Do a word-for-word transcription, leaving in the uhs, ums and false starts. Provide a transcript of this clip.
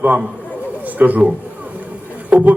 Вам скажу.